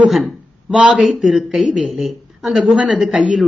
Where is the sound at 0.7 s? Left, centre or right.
Right.